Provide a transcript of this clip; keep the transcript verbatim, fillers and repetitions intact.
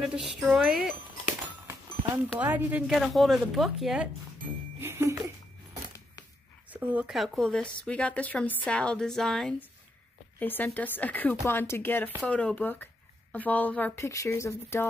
Destroy it. I'm glad you didn't get a hold of the book yet. So look how cool this. We got this from Sal Designs. They sent us a coupon to get a photo book of all of our pictures of the dog.